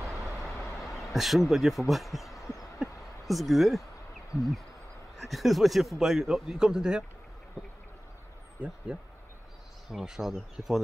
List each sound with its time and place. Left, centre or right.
0.5 s vehicle: left
0.9 s a sound: centre
1.5 s a man's voice: centre
2.4 s heart sounds: left
2.8 s a sound: centre
4.3 s a sound: left
5.1 s a man's voice: centre
8.9 s speech: centre
9.8 s speech: centre